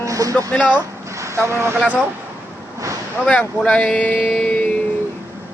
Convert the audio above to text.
Bundok nila oh. Tama mga kalaso. Ano ba yan? Kulay.